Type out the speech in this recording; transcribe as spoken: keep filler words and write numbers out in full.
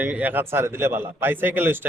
এক হাত ছাড়ে দিলে ভালো। বাইসাইকেল।